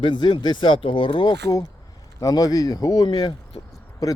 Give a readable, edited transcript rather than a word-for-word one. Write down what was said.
Бензин 10-го року на новій гумі. При